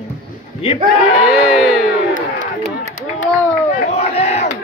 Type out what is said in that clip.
Boa, Léo!